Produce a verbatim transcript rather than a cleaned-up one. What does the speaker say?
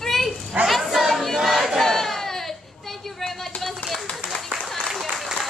Three, Aston United! Thank you very much once again for spending your time here with us.